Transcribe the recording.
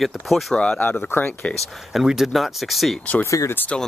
Get the pushrod out of the crankcase, and we did not succeed. So we figured it's still in